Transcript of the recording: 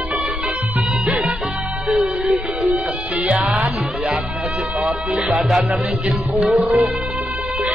Kesian lihatnya si Toti badannya mungkin kurus.